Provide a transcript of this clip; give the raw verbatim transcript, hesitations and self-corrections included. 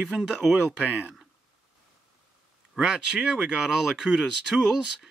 Even the oil pan. Right here we got all of Cuda's tools.